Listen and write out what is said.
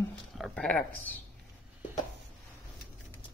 Our packs.